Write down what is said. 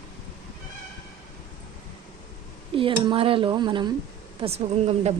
ఈ అల్మారాలో మనం పసుపు కుంకుమ డబ్బా.